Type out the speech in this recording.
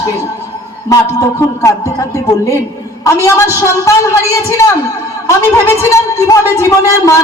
মাটি তখন কাঁদতে কাঁদতে বললেন, আমি আমার সন্তান হারিয়েছিলাম, আমি ভেবেছিলাম কিভাবে জীবনের।